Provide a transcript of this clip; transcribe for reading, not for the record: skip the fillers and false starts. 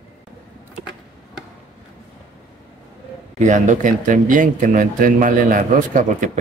Cuidando que entren bien, que no entren mal en la rosca, porque